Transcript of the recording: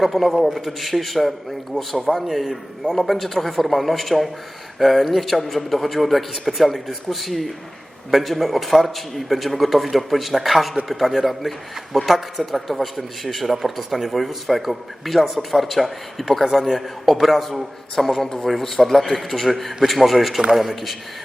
Proponował, aby to dzisiejsze głosowanie, no ono będzie trochę formalnością. Nie chciałbym, żeby dochodziło do jakichś specjalnych dyskusji. Będziemy otwarci i będziemy gotowi do odpowiedzi na każde pytanie radnych, bo tak chcę traktować ten dzisiejszy raport o stanie województwa jako bilans otwarcia i pokazanie obrazu samorządu województwa dla tych, którzy być może jeszcze mają jakieś